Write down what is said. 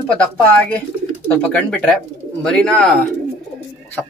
ಸ್ವಲ್ಪ ದಪ್ಪ ಆಗಿ ಸ್ವಲ್ಪ ಕಂಡ್ಬಿಟ್ರೆ ಮರಿನ.